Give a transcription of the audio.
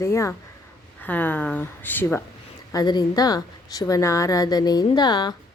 Shiva. ಅದರಿಂದ ಶಿವನ ಆರಾಧನೆಯಿಂದ.